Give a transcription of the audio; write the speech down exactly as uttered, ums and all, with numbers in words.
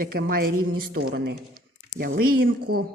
Яке має рівні сторони. Ялинку.